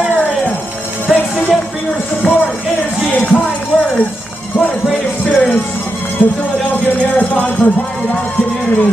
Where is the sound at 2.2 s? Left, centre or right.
Left.